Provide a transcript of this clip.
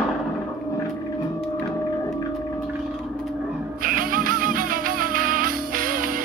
(no speech)